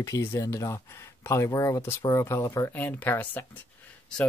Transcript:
P's to end it off. Poliwhirl with the Swirl, Pelipper, and Parasect. So